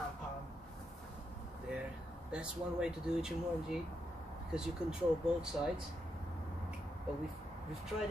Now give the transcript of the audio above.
There. That's one way to do Uchimonji, because you control both sides. But we've tried